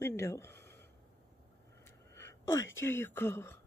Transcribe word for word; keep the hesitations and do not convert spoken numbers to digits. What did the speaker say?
Window. Oh, there you go.